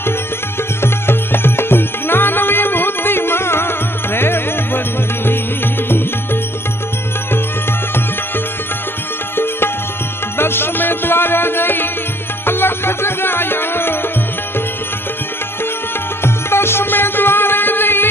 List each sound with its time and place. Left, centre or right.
0.8 s music: left
10.3 s music: left
16.4 s music: left